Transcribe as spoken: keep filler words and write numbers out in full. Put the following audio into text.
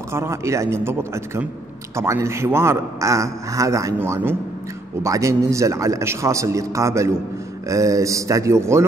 الفقرة إلى أن ينضبط عندكم. طبعا الحوار آ هذا عنوانه، وبعدين ننزل على الأشخاص اللي تقابلوا. آه، ستاديوغولو.